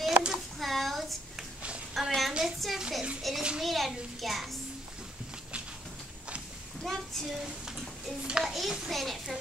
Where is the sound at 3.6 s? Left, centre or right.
Centre.